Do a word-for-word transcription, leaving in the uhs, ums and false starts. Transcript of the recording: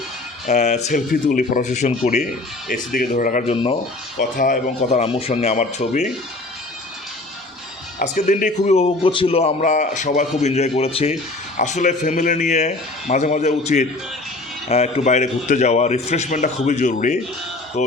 Selfie তুলি, photo session করি এই স্মৃতিকে ধরে রাখার জন্য। কথা এবং কথার আম্মুর সঙ্গে আমার ছবি। আজকের দিনটি খুবই উপভোগ্য ছিল, আমরা সবাই খুব এনজয় করেছি। আসলে ফ্যামিলি নিয়ে মাঝে মাঝে উচিত আহ, একটু বাইরে ঘুরতে যাওয়া, রিফ্রেশমেন্টটা খুবই জরুরি। তো।